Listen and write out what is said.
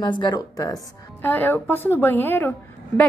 Garotas. Eu posso ir no banheiro?